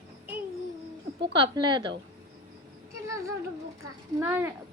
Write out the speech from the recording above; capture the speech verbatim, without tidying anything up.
পোকা ফেলে দাও। না।